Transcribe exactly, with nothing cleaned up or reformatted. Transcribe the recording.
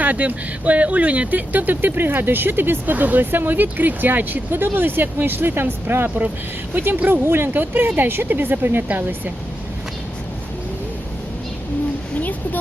Пригадуємо. Е, Олюня, ти, тобто ти пригадуєш, що тобі сподобалось саме відкриття, чи подобалось, як ми йшли там з прапором, потім прогулянка. От пригадай, що тобі запам'яталося? Ну, мені сподобалося.